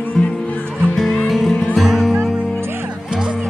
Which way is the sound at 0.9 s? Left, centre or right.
Centre.